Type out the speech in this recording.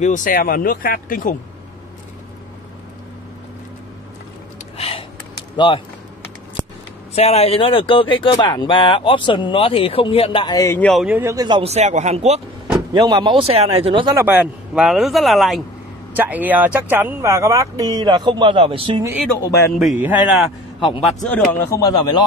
Review xe mà nước khát kinh khủng. Rồi, xe này thì nó được cái cơ bản và option nó thì không hiện đại nhiều như những cái dòng xe của Hàn Quốc, nhưng mà mẫu xe này thì nó rất là bền và nó rất là lành, chạy chắc chắn, và các bác đi là không bao giờ phải suy nghĩ độ bền bỉ hay là hỏng vặt giữa đường là không bao giờ phải lo.